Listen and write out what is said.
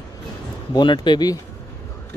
Bonnet पे भी।